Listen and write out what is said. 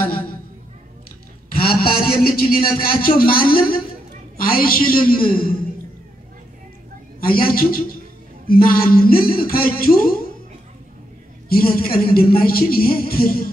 ከአባቴም እጅ ሊነጥቃቸው ማንም አይችልም። አያችሁ፣ ማንም ከእጁ ሊነጥቀን እንደማይችል ይሄ።